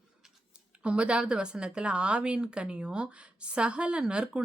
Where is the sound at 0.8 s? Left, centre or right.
Right.